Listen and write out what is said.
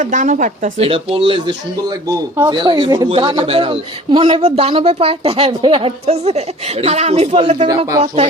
দানব হাঁটতাছে। এটা পড়লে যে সুন্দর লাগবো, যে এলাকায় পড়বো ওই এলাকায় ভাইরাল। মনে হয় দানবে পায়ে টায়ার বের হাঁটতেছে, আর আমি পড়লে তো কোনো কথা।